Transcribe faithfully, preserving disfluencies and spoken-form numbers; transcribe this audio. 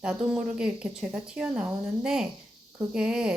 나도 모르게 이렇게 죄가 튀어나오는데 그게.